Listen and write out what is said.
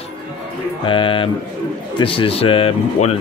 This is one of